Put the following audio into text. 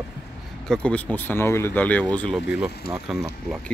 Kako bismo ustanovili da li je vozilo bilo naknadno lakirano.